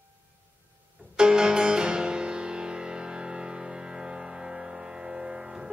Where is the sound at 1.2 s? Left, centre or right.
Centre.